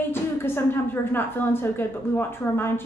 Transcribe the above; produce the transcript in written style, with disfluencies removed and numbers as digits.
Too, because sometimes we're not feeling so good, but we want to remind you.